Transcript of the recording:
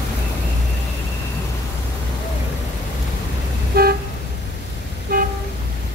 (no speech)